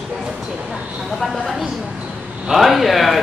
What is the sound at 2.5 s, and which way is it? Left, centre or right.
Speech, centre.